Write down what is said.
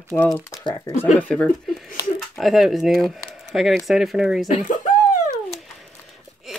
Well, crackers. I'm a fibber. I thought it was new. I got excited for no reason.